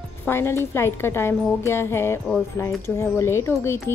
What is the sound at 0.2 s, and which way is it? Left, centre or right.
A woman's voice, centre.